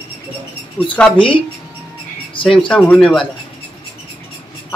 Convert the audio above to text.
उसका भी सैंक्शन होने वाला है।